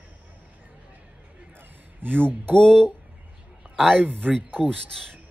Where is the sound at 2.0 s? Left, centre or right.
Right.